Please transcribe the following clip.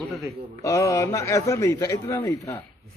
ना, ऐसा नहीं था, इतना नहीं था।